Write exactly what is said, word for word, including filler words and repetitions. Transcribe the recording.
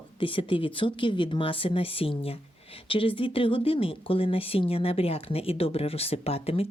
десяти відсотків від маси насіння. Через дві-три години, коли насіння набрякне і добре розсипатиметься,